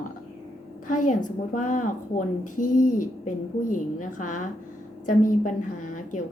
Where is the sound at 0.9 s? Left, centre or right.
Left.